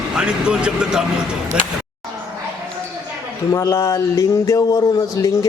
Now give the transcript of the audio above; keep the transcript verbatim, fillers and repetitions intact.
आणि दोन शब्द थांबवतो. धन्यवाद. तुम्हाला लिंगदेववरूनच लिंगे.